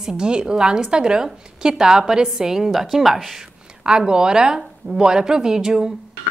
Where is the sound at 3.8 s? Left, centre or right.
Right.